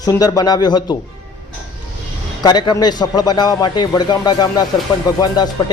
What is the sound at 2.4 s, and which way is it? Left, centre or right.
Speech, centre.